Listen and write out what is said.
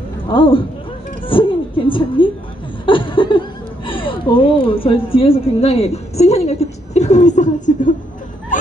아우, 승현이 괜찮니? 오, 저희 뒤에서 굉장히 승현이가 이렇게 이러고 있어가지고.